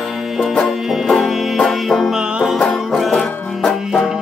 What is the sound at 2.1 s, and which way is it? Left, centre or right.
Music, centre.